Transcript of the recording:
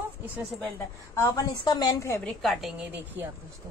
इसमें से बेल्ट। अब अपन इसका मेन फैब्रिक काटेंगे। देखिए आप दोस्तों।